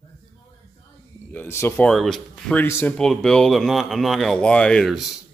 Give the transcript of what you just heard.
So far, it was pretty simple to build. I'm not gonna lie. There's